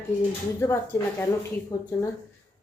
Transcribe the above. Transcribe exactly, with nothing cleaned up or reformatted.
বুঝতে পারছি না কেন ঠিক হচ্ছে না।